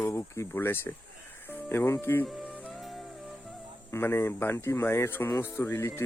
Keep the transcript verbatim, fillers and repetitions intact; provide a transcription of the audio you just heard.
বাবু কি বলেছে এবং কি মানে বান্টি মায়ের সমস্ত রিলেটিভ।